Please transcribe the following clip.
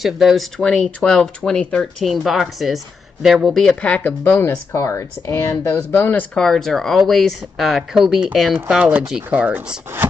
Of those 2012, 2013 boxes, there will be a pack of bonus cards, and those bonus cards are always Cobi Anthology cards.